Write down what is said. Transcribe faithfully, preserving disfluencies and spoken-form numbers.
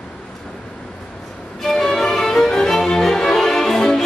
(no speech)